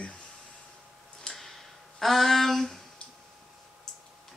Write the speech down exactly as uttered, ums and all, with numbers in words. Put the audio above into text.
Um.